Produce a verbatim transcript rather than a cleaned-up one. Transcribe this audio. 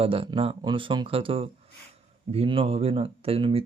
আলাদা না, অনুসংখ্যা তো ভিন্ন হবে না, তাই জন্য।